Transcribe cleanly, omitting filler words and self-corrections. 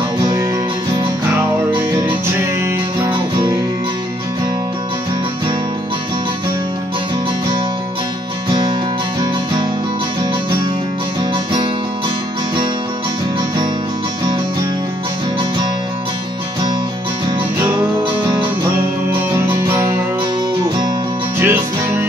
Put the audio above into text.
Ways. I already changed my ways. No more tomorrow, just memories.